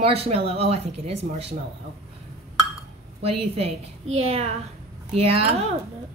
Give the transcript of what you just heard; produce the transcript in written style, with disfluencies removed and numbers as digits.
Marshmallow. Oh, I think it is marshmallow. What do you think? Yeah. Yeah?